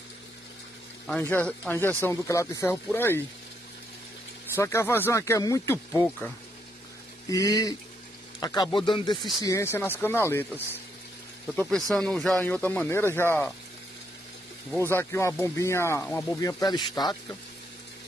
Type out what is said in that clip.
A injeção do quelato de ferro por aí. Só que a vazão aqui é muito pouca e acabou dando deficiência nas canaletas. Eu estou pensando já em outra maneira, já vou usar aqui uma bombinha peristática.